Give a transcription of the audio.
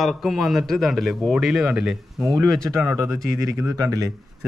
വർക്കും വന്നിട്ട് കണ്ടില്ലേ, ബോഡിയിൽ കണ്ടില്ലേ, നൂല് വെച്ചിട്ടാണ് കേട്ടോ അത് ചെയ്തിരിക്കുന്നത്. കണ്ടില്ലേ,